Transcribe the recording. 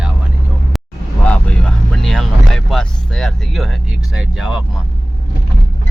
આવવાની. જો, વાહ ભાઈ વાહ, બનિહાલનો બાયપાસ તૈયાર થઈ ગયો છે એક સાઈડ જાવકમાં.